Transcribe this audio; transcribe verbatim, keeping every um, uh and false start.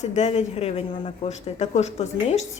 дев'ять гривень вона коштує. Також по знижці.